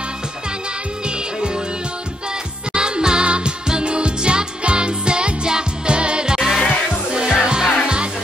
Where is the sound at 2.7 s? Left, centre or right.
Right.